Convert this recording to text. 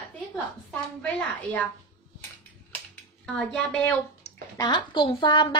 Tiết lợn xanh với lại da beo. Đó, cùng form.